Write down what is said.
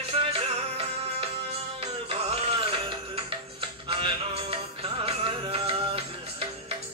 सजा भारत अनोखा राग है।